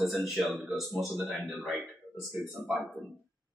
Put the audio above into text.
Essential because most of the time they'll write the scripts on Python.